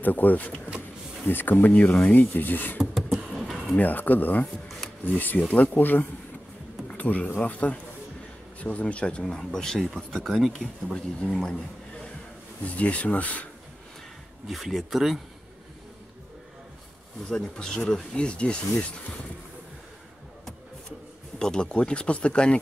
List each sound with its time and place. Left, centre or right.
0.0 s speech: left
2.9 s beatboxing: centre
3.7 s speech: left
9.2 s speech: centre
11.4 s a sound: centre
12.6 s speech: left
14.5 s speech: centre
17.3 s speech: centre
21.4 s speech: centre